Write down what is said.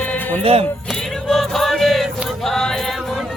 Phone দেন। ফিরবো ঘরে কোথায় এমন।